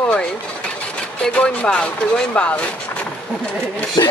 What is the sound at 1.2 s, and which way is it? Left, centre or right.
Speech, centre.